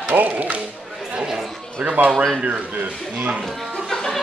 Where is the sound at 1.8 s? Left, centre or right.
Right.